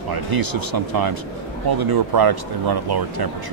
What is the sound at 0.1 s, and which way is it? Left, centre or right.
Speech, right.